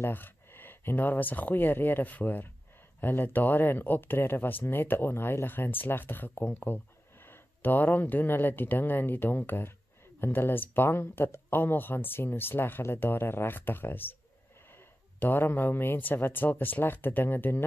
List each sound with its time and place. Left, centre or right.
0.0 s speech: left